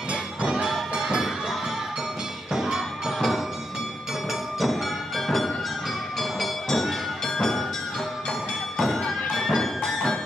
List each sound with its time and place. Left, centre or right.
0.1 s music: right
0.7 s music: centre